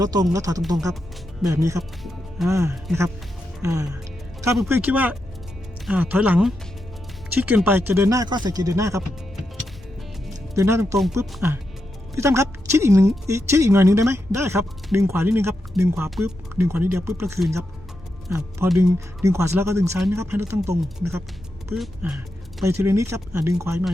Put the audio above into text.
แล้วตรงแล้วถอยตรงๆครับ แบบนี้ครับ นะครับ ถ้าเพื่อนๆคิดว่า ถอยหลัง ชิดเกินไปจะเดินหน้าก็ใส่เกียร์เดินหน้าครับ เดินหน้าตรงๆปุ๊บ พี่ตั้มครับชิดอีกหน่อยนึงได้ไหมได้ครับ ดึงขวานิดนึงครับดึงขวาปุ๊บดึงขวานิดเดียวปุ๊บแล้วคืนครับ พอดึงขวาเสร็จแล้วก็ดึงซ้ายนะครับให้รถตั้งตรงนะครับปุ๊บ ไปทีละนิดครับดึงขวาอีกหน่อย